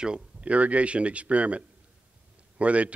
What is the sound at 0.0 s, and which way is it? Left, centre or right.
A man's voice, right.